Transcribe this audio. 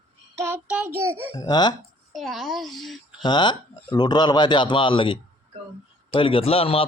हा हा लोटू आला पाहिजे ते हातमा आला लगे. पहिले घेतलं आणि मग.